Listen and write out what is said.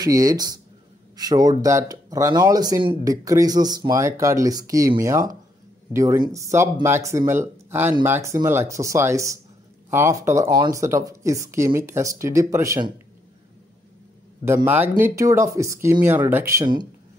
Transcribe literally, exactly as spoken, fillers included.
Associates showed that ranolazine decreases myocardial ischemia during submaximal and maximal exercise after the onset of ischemic S T depression. The magnitude of ischemia reduction